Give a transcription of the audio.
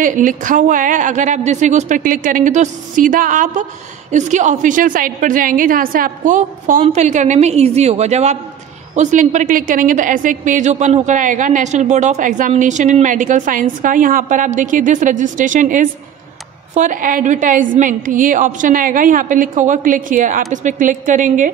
लिखा हुआ है। अगर आप जैसे कि उस पर क्लिक करेंगे तो सीधा आप इसकी ऑफिशियल साइट पर जाएंगे, जहाँ से आपको फॉर्म फिल करने में ईजी होगा। जब आप उस लिंक पर क्लिक करेंगे तो ऐसे एक पेज ओपन होकर आएगा National Board of Examination in Medical Science का। यहाँ पर आप देखिए this registration is for advertisement, ये ऑप्शन आएगा। यहाँ पे लिखा होगा क्लिक here, आप इस पर क्लिक करेंगे।